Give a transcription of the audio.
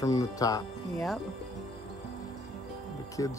From the top. Yep. The kids.